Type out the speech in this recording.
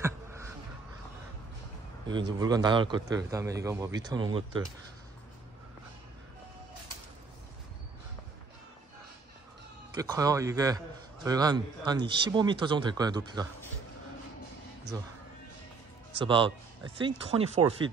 이거 이제 물건 나갈 것들, 그 다음에 이거 뭐 리턴 온 것들. 꽤 커요. 이게 저희가 한 15m 정도 될 거예요, 높이가. 그래서 it's about, I think, 24 feet.